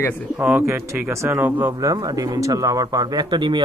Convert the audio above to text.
গেছে। ওকে, ঠিক আছে, নো প্রবলেম। ডিম ইনশাল্লাহ আবার পারবে, একটা ডিমই।